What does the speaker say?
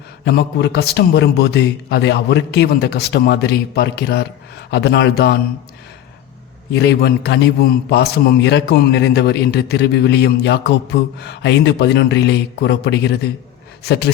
நமக்கு ஒரு கஷ்டம் வரும்போது அதை அவருக்கே வந்த கஷ்டம் மாதிரி பார்க்கிறார். அதனால்தான் இறைவன் கனிவும் பாசமும் இரக்கமும் நிறைந்தவர் என்று திருவிவிலியம் யாக்கோபு 5:11 கூறப்படுகிறது. சற்று.